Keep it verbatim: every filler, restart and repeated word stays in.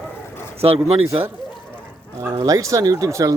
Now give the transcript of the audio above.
Sir, good morning sir. Lights on YouTube channel.